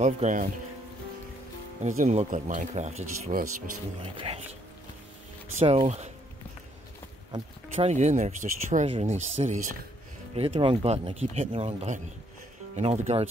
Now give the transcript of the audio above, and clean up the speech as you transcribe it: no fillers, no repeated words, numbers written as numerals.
Above ground. And it didn't look like Minecraft. It just was supposed to be Minecraft. So I'm trying to get in there because there's treasure in these cities. But I hit the wrong button. I keep hitting the wrong button. And all the guards